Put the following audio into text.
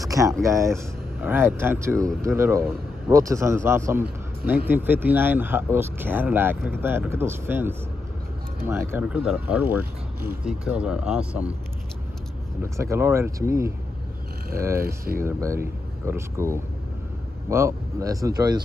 Camp, guys. All right, time to do a little road test on this awesome 1959 Hot Wheels Cadillac. Look at that. Look at those fins. Oh my God, look at that artwork. Those decals are awesome. It looks like a lowrider to me. Hey, see you there, buddy. Go to school. Well, let's enjoy this.